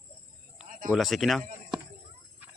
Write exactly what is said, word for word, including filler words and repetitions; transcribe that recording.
গোল আছে কিনা।